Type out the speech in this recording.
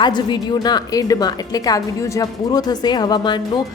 આ જ વિડીયોના એન્ડમાં, એટલે કે આ વિડીયો જ્યાં પૂરો થશે, હવામાનનો.